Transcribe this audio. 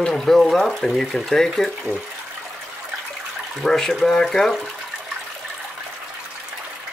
It'll build up and you can take it and brush it back up.